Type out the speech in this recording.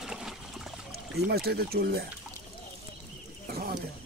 এই মাছটাই তো চলবে, খাওয়াবে।